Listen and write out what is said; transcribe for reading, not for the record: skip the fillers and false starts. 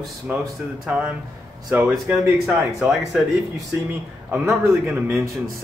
Most of the time. So it's going to be exciting. So like I said, if you see me, I'm not really going to mention